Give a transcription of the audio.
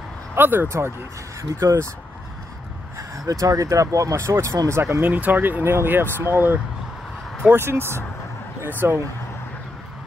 Other Target, because the Target that I bought my shorts from is like a mini Target and they only have smaller portions. And so